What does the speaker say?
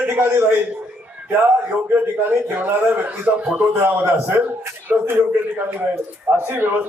ठिकाणी राहील. त्या योग्य ठिकाणी ठेवणाऱ्या व्यक्तीचा फोटो त्यामध्ये असेल तर ती योग्य ठिकाणी राहील, अशी व्यवस्था.